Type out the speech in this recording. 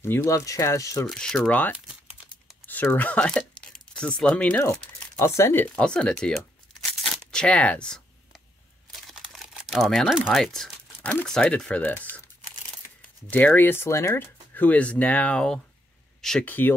And you love Chazz Surratt? Surratt? Just let me know. I'll send it. I'll send it to you. Chaz. Oh, man, I'm hyped. I'm excited for this. Darius Leonard, who is now Shaquille.